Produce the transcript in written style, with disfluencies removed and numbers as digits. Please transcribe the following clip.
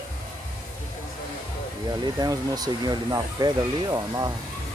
E ali tem uns morceguinhos ali na pedra ali, ó.